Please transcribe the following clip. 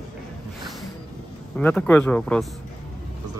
У меня такой же вопрос.